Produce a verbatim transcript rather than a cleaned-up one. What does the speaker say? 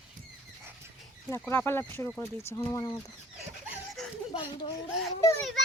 দেখো লাফালাফি শুরু করে দিয়েছে হনুমানের মতো।